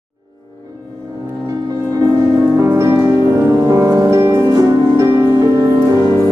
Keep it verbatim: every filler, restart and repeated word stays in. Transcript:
(no speech)